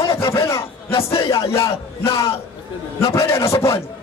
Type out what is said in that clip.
Travaille na se ya na palais ya nation pwani.